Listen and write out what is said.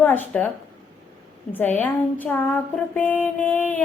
अष्टक. जयांच्या कृपेने.